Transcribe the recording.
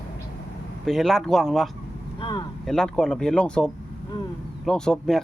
ไปเห็นลานกว้างวะ เห็นลานกว้างแล้วไปเห็นโลงศพ โลงศพแม่